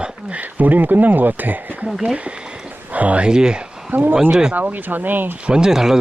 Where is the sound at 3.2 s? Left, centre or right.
Right.